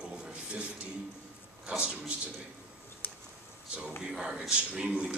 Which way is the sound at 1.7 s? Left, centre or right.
Right.